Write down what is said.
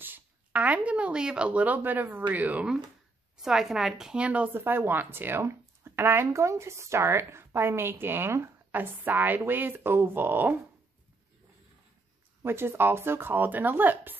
I'm gonna leave a little bit of room so I can add candles if I want to. And I'm going to start by making a sideways oval, which is also called an ellipse.